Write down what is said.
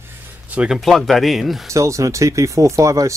So we can plug that in. Cells in a TP4506.